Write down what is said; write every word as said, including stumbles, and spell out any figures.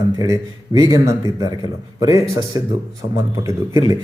ಅಂಥೇಳಿ ವೀಗನ್ ಅಂತ ಇದ್ದಾರೆ ಕೆಲವು, ಬರೇ ಸಸ್ಯದ್ದು ಸಂಬಂಧಪಟ್ಟಿದ್ದು ಇರಲಿ.